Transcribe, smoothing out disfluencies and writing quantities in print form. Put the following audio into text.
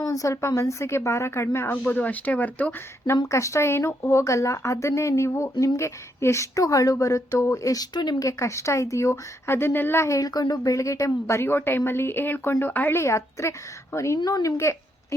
ಒಂದು ಸ್ವಲ್ಪ ಮನಸ್ಸಿಗೆ ಭಾರ ಕಡಿಮೆ ಆಗ್ಬೋದು ಅಷ್ಟೇ ಹೊರತು ನಮ್ಮ ಕಷ್ಟ ಏನು ಹೋಗಲ್ಲ. ಅದನ್ನೇ ನೀವು ನಿಮಗೆ ಎಷ್ಟು ಅಳು ಬರುತ್ತೋ, ಎಷ್ಟು ನಿಮಗೆ ಕಷ್ಟ ಇದೆಯೋ ಅದನ್ನೆಲ್ಲ ಹೇಳ್ಕೊಂಡು ಬೆಳಗ್ಗೆ ಟೈಮ್ ಬರೆಯೋ ಟೈಮಲ್ಲಿ ಹೇಳ್ಕೊಂಡು ಅಳಿ ಹತ್ರೆ ಇನ್ನೂ ನಿಮಗೆ.